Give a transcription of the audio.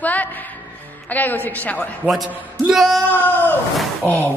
What? I got to go take a shower. What? No! Oh,